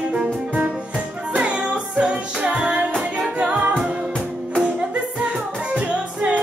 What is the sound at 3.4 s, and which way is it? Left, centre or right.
A capella, right.